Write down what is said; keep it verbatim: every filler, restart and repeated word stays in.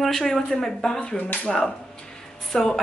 I'm gonna show you what's in my bathroom as well. So.